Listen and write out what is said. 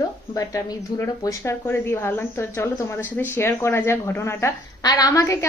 But আমি ধুলোটা পরিষ্কার করে দিয়ে ভাবলাম তো চলো তোমাদের সাথে শেয়ার করা যাক ঘটনাটা। আর আমাকে।